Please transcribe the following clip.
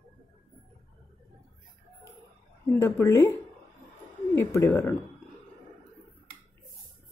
இந்த புள்ளி இப்படி வரணும்.